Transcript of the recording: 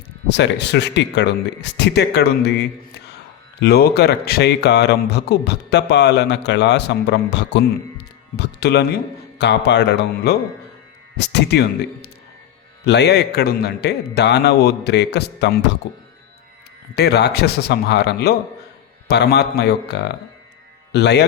సరే, సృష్టి ఇక్కడుంది, స్థితి ఎక్కడుంది? లోకరక్షైకారంభకు భక్తపాలన కళా సంరంభకున్, భక్తులను కాపాడడంలో స్థితి ఉంది. లయ ఎక్కడుందంటే దానవోద్రేక స్తంభకు, అంటే రాక్షస సంహారంలో పరమాత్మ యొక్క లయ.